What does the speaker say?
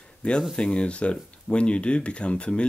The other thing is that when you do become familiar